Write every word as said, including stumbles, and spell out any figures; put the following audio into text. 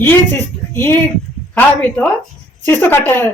ఈ శిస్ ఈ కాపీతో శిస్తు కట్టే.